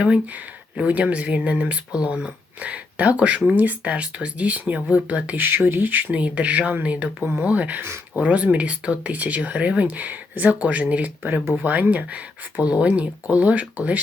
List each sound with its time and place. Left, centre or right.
0.8 s speech: right
5.5 s speech: right